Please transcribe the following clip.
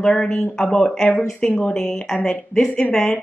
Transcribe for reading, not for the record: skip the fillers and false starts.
Learning about every single day. And then this event